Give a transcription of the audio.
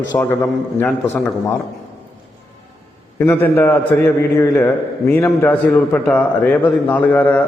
സ്വാഗതം. ഞാൻ പ്രസന്നകുമാർ. ഇന്നത്തെ എന്റെ ചെറിയ വീഡിയോയിൽ മീനം രാശിയിൽ ഉൾപ്പെട്ട രേവതി നാളുകാര